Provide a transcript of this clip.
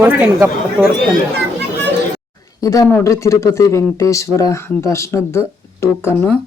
ತೋರಿಸ್ತೇನೆ, ಗಪ್ಪ ತೋರಿಸ್ತೇನೆ. ಇದ ನೋಡ್ರಿ ತಿರುಪತಿ ವೆಂಕಟೇಶ್ವರ ದರ್ಶನದ ಟೋಕನ್.